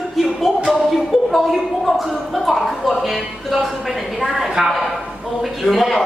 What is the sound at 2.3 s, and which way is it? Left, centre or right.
A man's voice, centre.